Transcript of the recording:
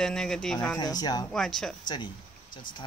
的那个地方的外侧。这里就是它。